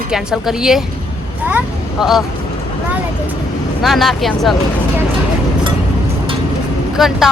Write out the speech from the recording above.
Cancel કરીએ. હા. ના, ના, કેન્સલ. કંટા.